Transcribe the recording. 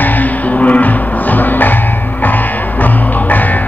(no speech)